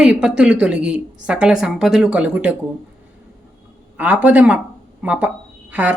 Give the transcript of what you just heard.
విపత్తులు తొలగి సకల సంపదలు కలుగుటకు ఆపదమపహర్తారం.